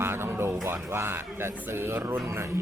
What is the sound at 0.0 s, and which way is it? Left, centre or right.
A man's voice, right.